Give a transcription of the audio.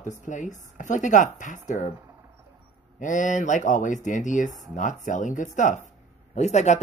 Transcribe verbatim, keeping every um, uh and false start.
This place. I feel like they got faster. And like always, Dandy is not selling good stuff. At least I got